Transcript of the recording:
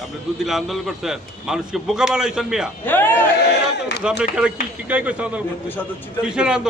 আপনি দুদিন আন্দোলন করছেন, মানুষকে বোকা বানাইছেন মিয়া। আপনি কি কি করছেন আন্দোলন? কিসের আন্দোলন?